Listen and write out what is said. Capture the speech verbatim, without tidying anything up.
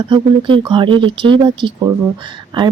পাখাগুলোকে ঘরে রেখেই বা কী করব। আর।